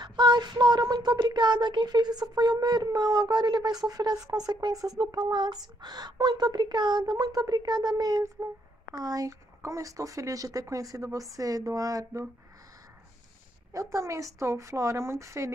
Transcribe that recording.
Ai, Flora, muito obrigada. Quem fez isso foi o meu irmão. Agora ele vai sofrer as consequências do palácio. Muito obrigada, muito obrigada mesmo. Ai, como eu estou feliz de ter conhecido você, Eduardo. Eu também estou, Flora, muito feliz.